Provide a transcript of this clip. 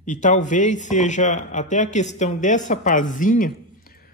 E talvez seja até a questão dessa pazinha.